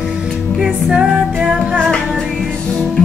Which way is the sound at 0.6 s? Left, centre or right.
Centre.